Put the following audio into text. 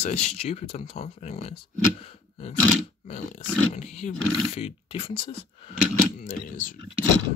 So stupid sometimes, but anyways. It's mainly the same in here with a few differences. And then is.